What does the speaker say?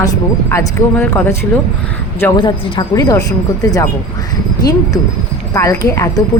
আসবো। আজকেও আমাদের কথা ছিল জগদ্ধাত্রী ঠাকুরই দর্শন করতে যাব, কিন্তু কালকে এত।